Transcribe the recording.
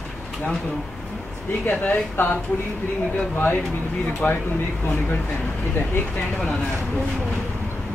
ध्यान सुनो, ये कहता है tarpaulin 3 metre wide will be required to make conical tent. ठीक है, एक टेंट बनाना है आपको।